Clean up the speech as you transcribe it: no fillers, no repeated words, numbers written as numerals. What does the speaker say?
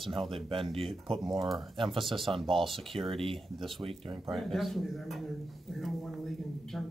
And how they've been, do you put more emphasis on ball security this week during practice? Yeah, definitely. I mean, they're number one in the league in terms.